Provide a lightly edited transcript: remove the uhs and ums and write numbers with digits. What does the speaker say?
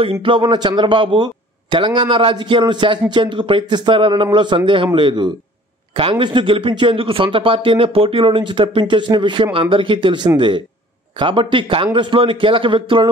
ఇంట్లో ఉన్న చంద్రబాబు తెలంగాణ రాజకీయాలను శాసించేందుకు ప్రయత్నిస్తారనడంలో సందేహం లేదు. కాంగ్రెస్ను గెలిపించేందుకు సొంత పార్టీనే పోటీలో నుంచి తప్పించేసిన విషయం అందరికీ తెలిసిందే. కాబట్టి కాంగ్రెస్లోని కీలక వ్యక్తులను